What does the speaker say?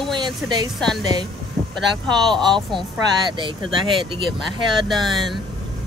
In today, Sunday, but I called off on Friday because I had to get my hair done.